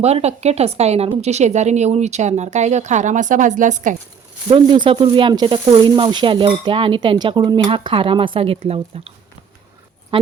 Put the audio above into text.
100% ठसका येणार. तुमचे शेजारीन येऊन विचारणार, काय ग, खारा मासा भाजलास काय? 2 दिवसापूर्वी आमच्या त्या कोळीन मावशी आल्या होत्या आणि त्यांच्याकडून मी हा खारा मासा घेतला होता.